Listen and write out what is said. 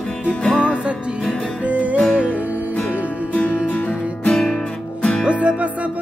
Que possa te perder. Você passa por